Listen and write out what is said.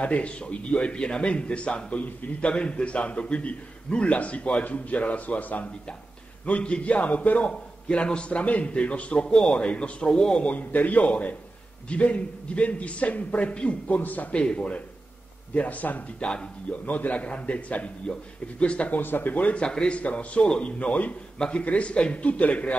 Adesso il Dio è pienamente santo, infinitamente santo, quindi nulla si può aggiungere alla sua santità. Noi chiediamo però che la nostra mente, il nostro cuore, il nostro uomo interiore diventi sempre più consapevole della santità di Dio, no? Della grandezza di Dio, e che questa consapevolezza cresca non solo in noi, ma che cresca in tutte le creature.